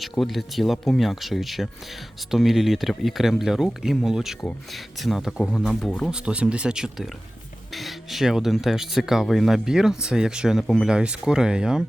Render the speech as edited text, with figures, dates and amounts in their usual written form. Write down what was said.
Для тіла пом'якшуюче 100 мл і крем для рук, і молочко. Ціна такого набору 174. Ще один теж цікавий набір, це, якщо я не помиляюсь, Корея.